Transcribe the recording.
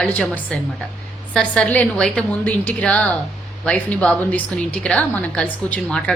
కళ్ళు చెమరుస్తాయి అనమాట. సర్లే నువ్వైతే ముందు ఇంటికి రా, వైఫ్ని బాబుని తీసుకుని ఇంటికి రా, మనం కలిసి కూర్చుని.